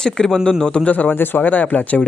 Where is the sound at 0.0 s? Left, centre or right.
Centre.